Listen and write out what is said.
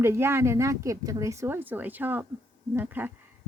เดี๋ยวหญ้าเนี่ยน่าเก็บจังเลยสวยสวยชอบนะคะ